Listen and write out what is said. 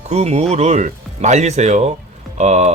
그 무를 말리세요.